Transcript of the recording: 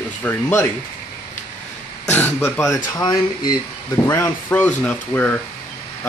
It was very muddy. But by the time the ground froze enough to where